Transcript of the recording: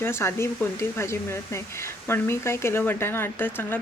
साधी कोणतीच भाजी मिळत नाही. म्हणून मी काय केलं, वाटाणा 8 तास चांगला.